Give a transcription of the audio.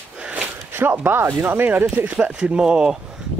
It's not bad, you know what I mean? I just expected more.